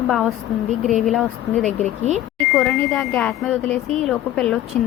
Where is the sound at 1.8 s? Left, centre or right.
Right.